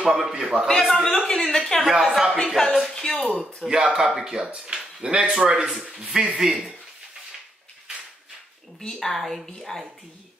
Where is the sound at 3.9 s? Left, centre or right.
Centre.